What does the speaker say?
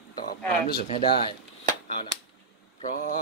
ตอบความรู้สึกให้ได้เอาละ พร้อม